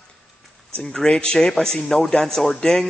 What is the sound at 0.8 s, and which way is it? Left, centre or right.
Speech, centre.